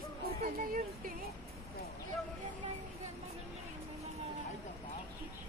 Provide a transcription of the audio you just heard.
Okay na yun, te. Yan nga yung maganda yung mga.